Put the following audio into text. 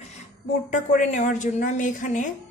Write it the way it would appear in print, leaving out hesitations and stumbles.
পুরটা করে নেওয়ার জন্য আমি এখানে